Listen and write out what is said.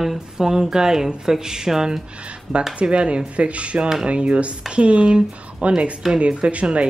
Fungal infection, bacterial infection on your skin, unexplained infection that